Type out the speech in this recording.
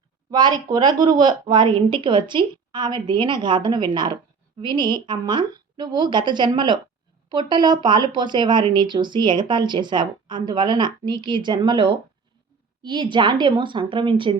వారి కురగురువు వారి ఇంటికి వచ్చి ఆమె దీనగాథను విన్నారు. విని, అమ్మా, నువ్వు గత జన్మలో పుట్టలో పాలు పోసేవారిని చూసి ఎగతాళి చేశావు. అందువలన నీకు ఈ జన్మలో ఈ జాండ్యము సంక్రమించింది.